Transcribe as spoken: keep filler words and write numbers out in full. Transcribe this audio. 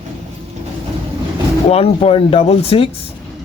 One point double six.